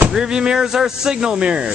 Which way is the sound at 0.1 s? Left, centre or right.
Centre.